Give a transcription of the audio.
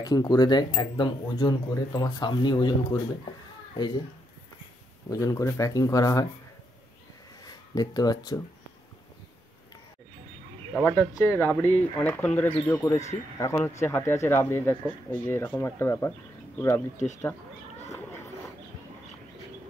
Packing করে দেয় একদম ওজন করে, তোমার সামনেই ওজন করবে। এই যে ওজন করে প্যাকিং করা হয়, দেখতে পাচ্ছ। ব্যাপারটা হচ্ছে রাবড়ি অনেকক্ষণ ধরে ভিডিও করেছি, এখন হচ্ছে হাতে আছে রাবড়ি। দেখো এই যে এরকম একটা ব্যাপার, পুরো রাবড়ির টেস্টটা।